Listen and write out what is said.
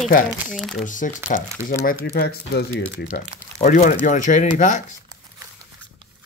Packs. There's 6 packs. These are my 3 packs. Those are your 3 packs. Or do you want to trade any packs?